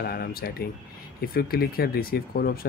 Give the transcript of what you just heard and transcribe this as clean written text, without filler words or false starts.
Alarm setting. If you click here receive call option.